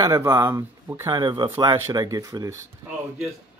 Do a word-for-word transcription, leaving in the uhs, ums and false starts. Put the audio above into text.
Kind of um, what kind of a flash should I get for this? Oh, just.